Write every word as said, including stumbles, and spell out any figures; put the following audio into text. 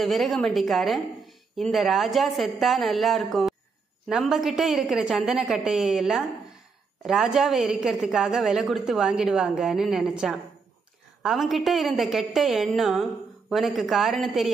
விறகு மண்டிக்காரன், இந்த ராஜா செத்தா நல்லா இருக்கும், நம்ம கிட்ட இருக்கிற சந்தனக்கட்டையெல்லாம் ராஜாவை எரிக்கிறதுக்காக விலை கொடுத்து வாங்கிடுவாங்கன்னு நினைச்சான். அவன்கிட்ட இருந்த கெட்ட எண்ணம் உனக்கு காரணம் தெரியும்.